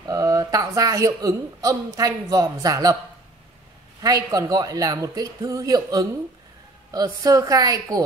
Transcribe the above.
Tạo ra hiệu ứng âm thanh vòm giả lập, hay còn gọi là một cái thứ hiệu ứng sơ khai của.